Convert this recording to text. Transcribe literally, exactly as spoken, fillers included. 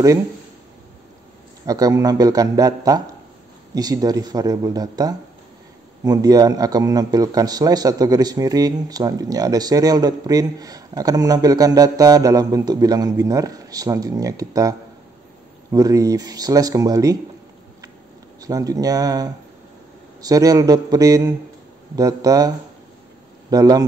Print akan menampilkan data, isi dari variabel data. Kemudian akan menampilkan slash atau garis miring. Selanjutnya ada serial dot print akan menampilkan data dalam bentuk bilangan biner. Selanjutnya kita beri slash kembali. Selanjutnya serial dot print data dalam